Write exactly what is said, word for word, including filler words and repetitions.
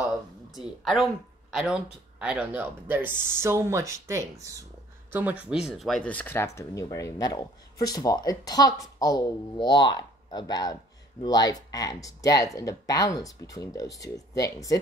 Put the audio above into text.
Of the I don't I don't I don't know, but there's so much things, so much reasons why this could have the Newbery Medal. First of all, it talks a lot about life and death and the balance between those two things. It